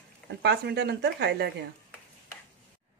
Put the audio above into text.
आणि 5 मिनिटानंतर खायला घ्या.